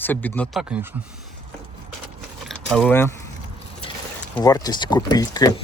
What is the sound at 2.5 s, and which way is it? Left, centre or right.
Keys jangling, centre.